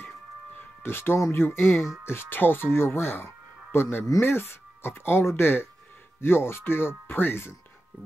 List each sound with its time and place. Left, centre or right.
0.6 s speech: left